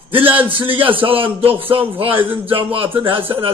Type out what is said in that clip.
Dilənçiliyə salan 90%-in cəmaatın Həsən.